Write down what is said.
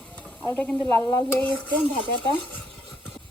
আলুটা কিন্তু লাল লাল হয়ে গেছে ভাজাটা।